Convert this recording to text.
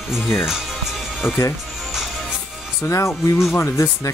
In here. Okay? So now we move on to this next.